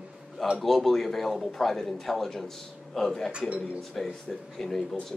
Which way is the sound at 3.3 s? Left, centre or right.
Right.